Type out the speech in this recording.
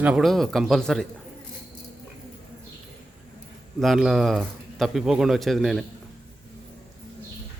వచ్చినప్పుడు కంపల్సరీ దానిలో తప్పిపోకుండా వచ్చేది నేనే.